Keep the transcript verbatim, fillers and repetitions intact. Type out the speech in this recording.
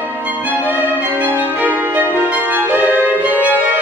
(no speech)